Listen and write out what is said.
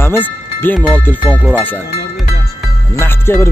Bemalol telefon qilaverasizlar. Naqdga bir.